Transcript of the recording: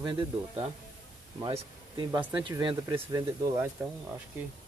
Vendedor, tá? Mas tem bastante venda para esse vendedor lá, então acho que.